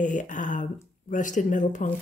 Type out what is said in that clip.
A rusted metal prong.